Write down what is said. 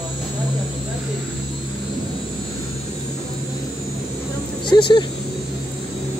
Sí, sí.